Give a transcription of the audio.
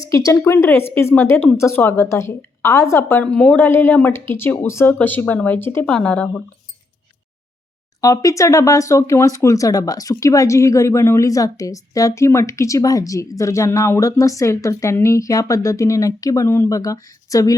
Kitchen queen रेसिपीजमध्ये तुमचं स्वागत आहे. आज आपण मोड आलेल्या मटकीची उसळ कशी बनवायची ते पाहणार आहोत. ऑफिसचा डबा असो किंवा स्कूलचा डबा, सुकी भाजी ही घरी बनवली जातेच. त्यात ही मटकीची भाजी जर ज्यांना आवडत नसेल तर त्यांनी ह्या पद्धतीने नक्की बनवून बघा. चवीला.